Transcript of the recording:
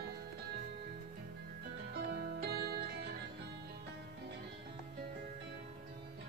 (no speech)